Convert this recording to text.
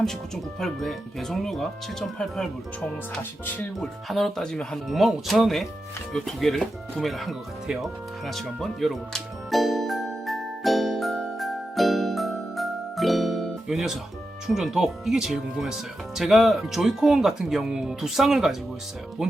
39.98불에 배송료가 7.88불, 총 47불. 하나로 따지면 한 55,000원에 이 두 개를 구매를 한 것 같아요. 하나씩 한번 열어볼게요. 요 녀석 충전 독, 이게 제일 궁금했어요. 제가 조이콘 같은 경우 두 쌍을 가지고 있어요. 본